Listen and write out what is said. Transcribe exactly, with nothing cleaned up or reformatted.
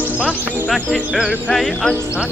Başındakı örpəyi aç.